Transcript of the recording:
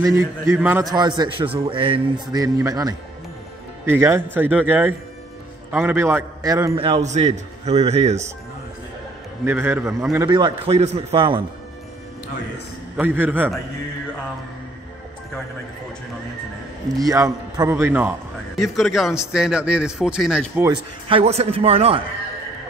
Then you monetize that shizzle and then you make money. There you go. That's how you do it, Gary. I'm going to be like Adam LZ, whoever he is. Never heard of him. I'm going to be like Cleetus McFarland. Oh, yes. Oh, you've heard of him? Are you going to make a fortune on the internet? Yeah, probably not. Okay. You've got to go and stand out there. There's four teenage boys. Hey, what's happening tomorrow night?